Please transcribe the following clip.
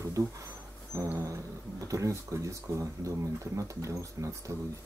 Пруду Бутурлинского детского дома-интерната для умственно отсталых детей.